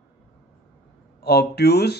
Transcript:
Obtuse.